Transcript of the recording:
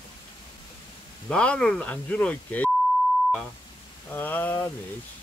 나는 안 주노, 이 개. 아, 네.